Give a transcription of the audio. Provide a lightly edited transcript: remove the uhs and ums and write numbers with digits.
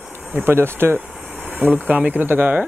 இப்போ ஜஸ்ட்டு உங்களுக்கு காமிக்கிறதுக்காக.